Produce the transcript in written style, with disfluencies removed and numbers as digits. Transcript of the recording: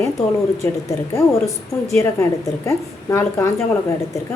தோல் உரித்து எடுத்திருக்கேன். ஒரு ஸ்பூன் ஜீரகம் எடுத்திருக்கேன். 4 காஞ்ச மிளகாய் எடுத்திருக்கேன்.